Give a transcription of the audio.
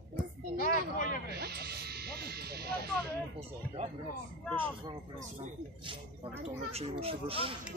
Kako je, bre? Беше zvao pre neki dan. Ali to veče imaše baš.